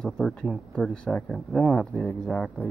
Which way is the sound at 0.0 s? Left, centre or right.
Centre.